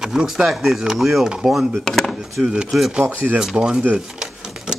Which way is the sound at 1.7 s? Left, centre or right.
Centre.